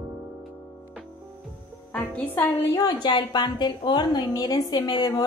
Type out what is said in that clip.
Aquí salió ya el pan del horno y miren, se me demoró.